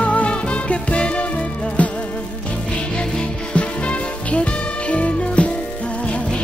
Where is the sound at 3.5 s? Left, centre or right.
Left.